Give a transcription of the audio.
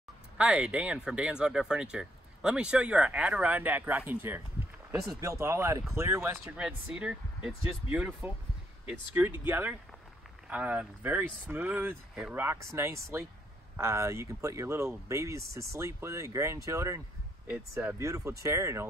Hi, Dan from Dan's Outdoor Furniture. Let me show you our Adirondack rocking chair. This is built all out of clear Western red cedar. It's just beautiful. It's screwed together, very smooth. It rocks nicely. You can put your little babies to sleep with it, grandchildren. It's a beautiful chair and it'll